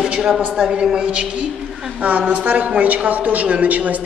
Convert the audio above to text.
Вчера поставили маячки, на старых маячках тоже началась.